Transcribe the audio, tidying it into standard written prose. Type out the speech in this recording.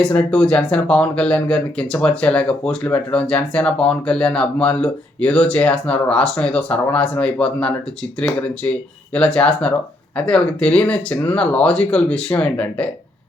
చేసినట్టు జనసేన పవన్ కళ్యాణ్ గారిని కించపరిచేలాగా పోస్టులు పెట్టడం, జనసేన పవన్ కళ్యాణ్ అభిమానులు ఏదో చేసేస్తున్నారు, రాష్ట్రం ఏదో సర్వనాశనం అయిపోతుంది అన్నట్టు చిత్రీకరించి ఇలా చేస్తున్నారు. అయితే వాళ్ళకి తెలియని చిన్న లాజికల్ విషయం ఏంటంటే,